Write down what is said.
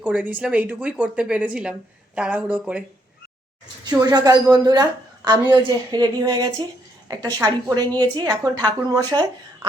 করে দিয়েছিলাম, এইটুকুই করতে পেরেছিলাম তাড়াহুড়ো করে। শুভ সকাল বন্ধুরা, আমিও যে রেডি হয়ে গেছি, একটা শাড়ি পরে নিয়েছি। এখন ঠাকুর মশাই।